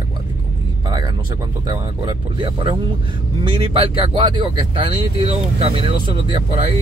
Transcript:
Acuático. Y pagas, no sé cuánto te van a cobrar por día, pero es un mini parque acuático que está nítido. Caminé los otros días por ahí.